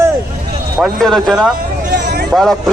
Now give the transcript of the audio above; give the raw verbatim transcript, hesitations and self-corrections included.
ಮಂಡ್ಯದ ಜನ ಬಹಳ.